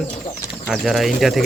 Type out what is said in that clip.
আর যারা ইন্ডিয়া থেকে।